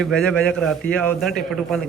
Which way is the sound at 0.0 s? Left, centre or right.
Centre.